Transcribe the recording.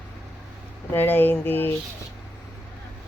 Ready అయింది.